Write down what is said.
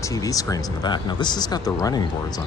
TV screens in the back. Now this has got the running boards on.